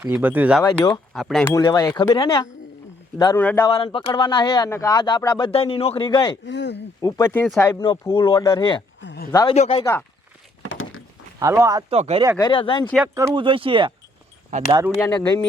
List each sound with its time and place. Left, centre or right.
0.0 s speech: centre
0.6 s a man's voice: centre
6.4 s speech: left
7.0 s a man's voice: centre
9.0 s a sound: left
9.3 s a man's voice: centre
10.7 s a sound: left
11.3 s speech: centre
12.4 s a man's voice: centre
13.1 s speech: centre